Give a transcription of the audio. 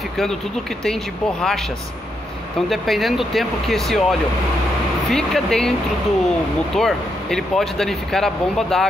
Ficando tudo que tem de borrachas. Então, dependendo do tempo que esse óleo fica dentro do motor, ele pode danificar a bomba d'água.